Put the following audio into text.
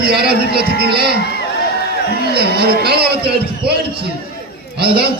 யாராவது வீட்டுல வச்சிருக்கீங்களா? இல்ல, அது காலாவதி ஆயிடுச்சு, போயிடுச்சு. அதுதான்.